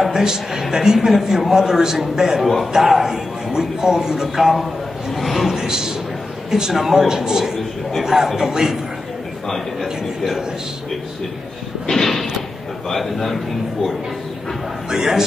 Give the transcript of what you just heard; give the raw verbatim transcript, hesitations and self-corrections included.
This, that even if your mother is in bed, dying, and we call you to come, you will do this. It's an emergency. You have to leave her. And find ethnic ghettos in big cities. But by the nineteen forties, Yes?